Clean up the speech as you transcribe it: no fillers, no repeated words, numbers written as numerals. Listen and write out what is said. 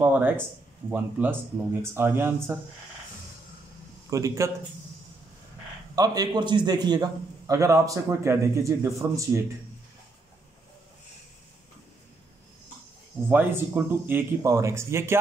Power x 1 plus log x, आ गया answer, कोई दिक्कत? अब एक और चीज देखिएगा, अगर आपसे कोई कह दे कि जी differentiate y is equal to a की पावर x, ये क्या